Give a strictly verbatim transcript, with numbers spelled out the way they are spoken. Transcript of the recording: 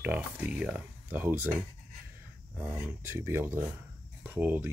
Off the, uh, the hosing um, to be able to pull the